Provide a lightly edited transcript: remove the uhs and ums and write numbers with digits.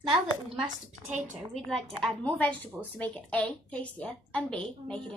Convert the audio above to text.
Now that we've mashed the potato, we'd like to add more vegetables to make it A, tastier, and B, make it